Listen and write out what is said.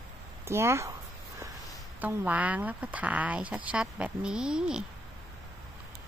เดี๋ยว ต้องวางแล้วก็ถ่ายชัดๆแบบนี้